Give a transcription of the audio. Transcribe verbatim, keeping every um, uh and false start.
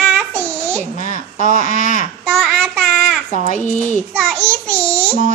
สี เก่งมาก ตออา ตออาตา สออี สออีสี ม.